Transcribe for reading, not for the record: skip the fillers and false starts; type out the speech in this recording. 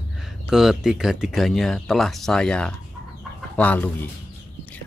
Ketiga-tiganya telah saya lalui.